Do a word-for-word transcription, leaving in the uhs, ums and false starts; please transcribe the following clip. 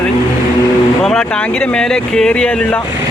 അപ്പോൾ നമ്മൾ ആ ടാങ്കിന്റെ മേലെ കയറിയാലുള്ള.